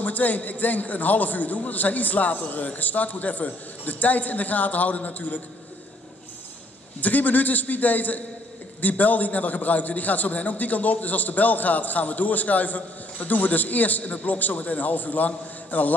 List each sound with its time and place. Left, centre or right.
0.0 s a man's voice: left
7.0 s a man's voice: left